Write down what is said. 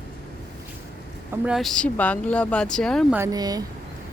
আমরা আসছি বাংলা বাজার, মানে।